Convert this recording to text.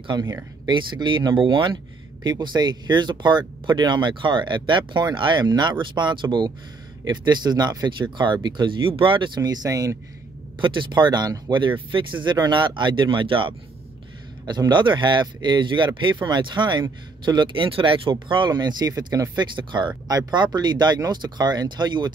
Come here. Basically, number one, people say, here's the part, put it on my car. At that point, I am not responsible if this does not fix your car, because you brought it to me saying, put this part on. Whether it fixes it or not, I did my job. As from the other half is you got to pay for my time to look into the actual problem and see if it's going to fix the car. I properly diagnose the car and tell you what's